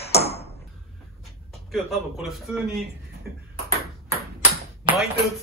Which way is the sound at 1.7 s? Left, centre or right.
Centre.